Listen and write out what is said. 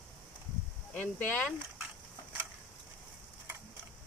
And then,